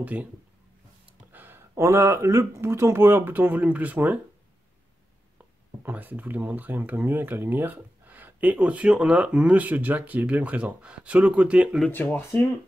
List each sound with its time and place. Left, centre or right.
0.0 s speech: centre
1.3 s a sound: right
1.8 s speech: right
5.8 s speech: right
11.9 s speech: left